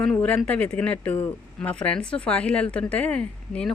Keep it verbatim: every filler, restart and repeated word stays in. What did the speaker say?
ఊరంతా వెతికినట్టు మా friends Fahaheel వెళ్తుంటే నేను.